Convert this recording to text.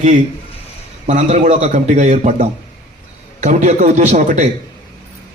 మనందరం కూడా ఒక కమిటీగా ఏర్పడ్డాం. కమిటీ యొక్క ఉద్దేశం ఒకటే.